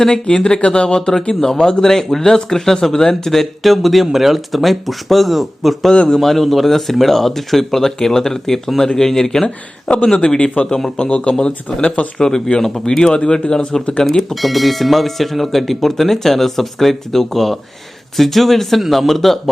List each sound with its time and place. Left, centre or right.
0.1 s speech: left; by 5.9 s centre
5.9 s speech: left
6.1 s speech: centre
10.2 s speech: left
14.1 s speech: centre